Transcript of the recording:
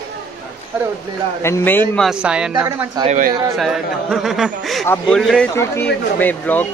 And main మా సాయన్న. आप बोल रहे थे कि मैं ब्लॉग।